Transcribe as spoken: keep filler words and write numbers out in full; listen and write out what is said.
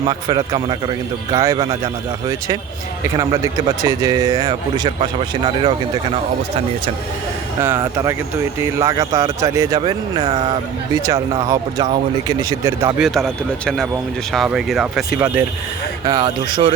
মাগফেরাত কামনা করে কিন্তু গায়েবানা জানাজা হয়েছে। এখানে আমরা দেখতে পাচ্ছি যে পুরুষের পাশাপাশি নারীরাও কিন্তু এখানে অবস্থান নিয়েছেন। তারা কিন্তু এটি লাগাতার চালিয়ে যাবেন। বিচার না হওয়া পর্যন্ত আওয়ামী লীগকে নিষিদ্ধের দাবিও তারা তুলেছেন এবং যে শাহবাগীরা ফ্যাসিবাদের দোসর।